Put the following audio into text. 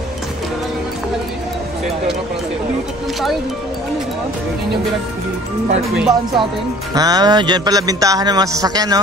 Sentro, no? Parang sentro. Umikot lang tayo dito, ano, di ba? Yun yung pinag-parkway. Baan sa atin? Ah, dyan pala bintahan ng mga sasakyan, no?